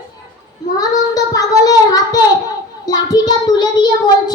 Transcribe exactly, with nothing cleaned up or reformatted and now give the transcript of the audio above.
মহানন্দ পাগলের হাতে লাঠিটা তুলে দিয়ে বলছে।